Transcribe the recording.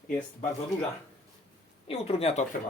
Jest bardzo duża i utrudnia to obserwację.